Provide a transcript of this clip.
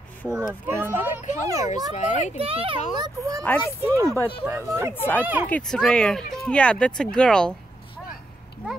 Full of them. Other colors, right? In peacock? I've seen, but I think it's rare. Yeah, that's a girl.